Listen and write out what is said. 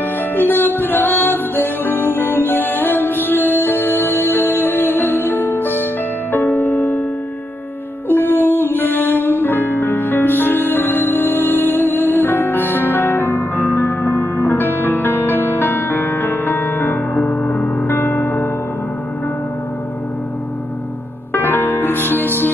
Naprawdę umiem żyć. Umiem żyć. Już jesień.